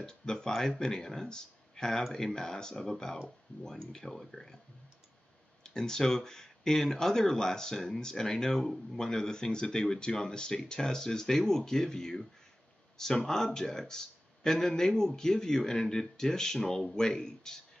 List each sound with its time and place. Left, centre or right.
0.0 s speech: centre
1.9 s speech: centre
2.2 s speech: centre
5.6 s speech: centre